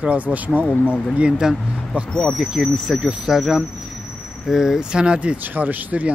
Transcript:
Razılaşma olmalıdır. Yenidən bax bu obyekt yerini sizə göstərirəm. Sənədi çıxarışdır. Yəni.